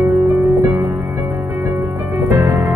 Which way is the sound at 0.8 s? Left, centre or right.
Right.